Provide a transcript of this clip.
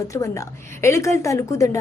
ಪತ್ರವನ್ನ ಇಳಕಲ್ ತಾಲೂಕು ದಂಡ.